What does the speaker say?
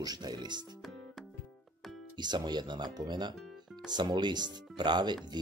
Taj list. I samo jedna napomena, samo list prave.